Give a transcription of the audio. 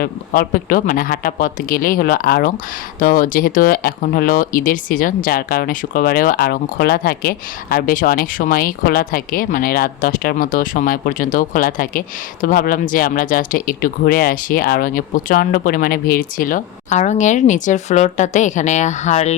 অল্প একটু মানে হাঁটা পথ গেলেই হলো আড়ং। তো যেহেতু এখন হলো ঈদের সিজন, যার কারণে শুক্রবারেও আড়ং খোলা থাকে, আর বেশ অনেক সময়ই খোলা থাকে, মানে রাত 10টার মতো সময় পর্যন্তও খোলা থাকে। তো ভাবলাম যে আমরা জাস্ট একটু ঘুরে আসি। আড়ংয়ে প্রচণ্ড পরিমাণে ভিড় ছিল। আড়ংয়ের নিচের ফ্লোরটাতে এখানে হার্লে।